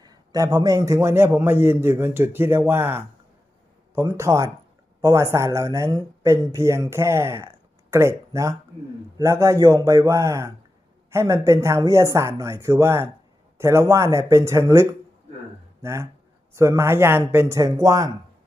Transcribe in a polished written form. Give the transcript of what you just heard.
แต่ผมเองถึงวันนี้ผมมายืนอยู่บนจุดที่เรียกว่า ผมถอดประวัติศาสตร์เหล่านั้นเป็นเพียงแค่เกร็ดนะ แล้วก็โยงไปว่า ให้มันเป็นทางวิทยาศาสตร์หน่อยคือว่าเถรวาทเนี่ยเป็นเชิงลึก นะส่วนมหายานเป็นเชิงกว้าง